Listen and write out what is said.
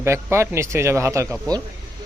Back part, নিচ থেকে যাবে হাতার কাপড়।